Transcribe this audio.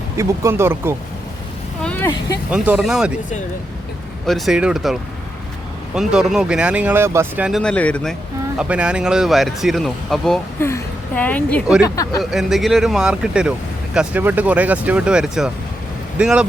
ഈ ബുക്കൊന്ന് തുറക്കൂ, ഒന്ന് തുറന്നാൽ മതി. ഒരു സൈഡ് കൊടുത്തോളൂ, ഒന്ന് തുറന്നു നോക്ക്. ഞാൻ നിങ്ങളെ ബസ് സ്റ്റാൻഡിൽ നിന്നല്ലേ വരുന്നത്, അപ്പോൾ ഞാൻ നിങ്ങളെ വരച്ചിരുന്നു. അപ്പോൾ Thank you. ഒരു എന്തെങ്കിലും ഒരു മാർക്ക് ഇട്ടുതരുമോ? കഷ്ടപ്പെട്ട് കുറേ കഷ്ടപ്പെട്ട് വരച്ചതാ. ഇത് നിങ്ങളെ.